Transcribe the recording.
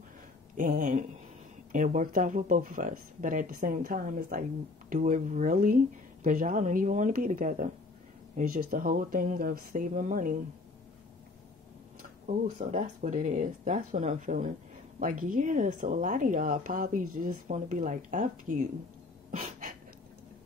And it worked out for both of us. But at the same time, it's like, do it really? Because y'all don't even want to be together. It's just the whole thing of saving money. Oh, so that's what it is. That's what I'm feeling. Like, yeah, so a lot of y'all probably just want to be like, F you.